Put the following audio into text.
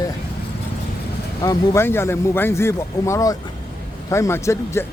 အာမိုဘိုင်းကြလဲမိုဘိုင်းဈေးပေါ့။ဟိုမှာတော့ထိုင်းမှာချက်တူချက်။